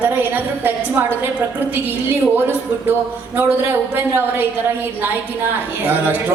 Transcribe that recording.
ಥರ ಏನಾದರೂ ಟಚ್ ಮಾಡಿದ್ರೆ ಪ್ರಕೃತಿಗೆ ಇಲ್ಲಿ ಹೋಲಿಸ್ಬಿಟ್ಟು ನೋಡಿದ್ರೆ ಉಪೇಂದ್ರ ಅವರೇ ಈ ಥರ ಈ ನಾಯಕಿನ. ನಾನು ಅಷ್ಟು.